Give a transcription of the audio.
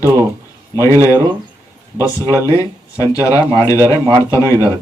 ಮಹಿಳೆಯರು ಬಸ್ಗಳಲ್ಲಿ ಸಂಚಾರ ಮಾಡಿದ್ದಾರೆ, ಮಾಡ್ತಾನೂ ಇದ್ದಾರೆ.